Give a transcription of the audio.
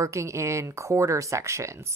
Working in quarter sections.